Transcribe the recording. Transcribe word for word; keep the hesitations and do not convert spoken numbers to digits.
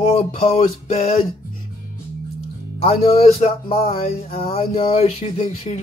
Four post bed. I know it's not mine, and I know she thinks she's.